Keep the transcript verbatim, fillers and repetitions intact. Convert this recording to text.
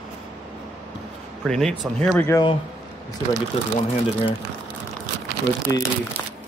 Pretty neat. So here we go. Let's see if I can get this one-handed here with the